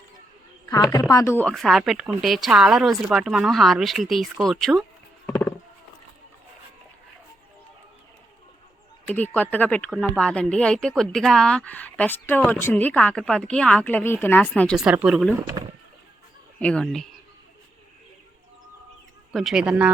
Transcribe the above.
కాకరపాదు ఒకసారి పెట్టుకుంటే చాలా రోజుల పాటు మనం హార్వెస్ట్లు తీసుకోవచ్చు. ఇది కొత్తగా పెట్టుకున్న పాదండి. అయితే కొద్దిగా పెస్ట్ వచ్చింది కాకరపాదుకి, ఆకులు అవి తినేస్తున్నాయి చూసారు పురుగులు. ఇగోండి, కొంచెం ఏదన్నా.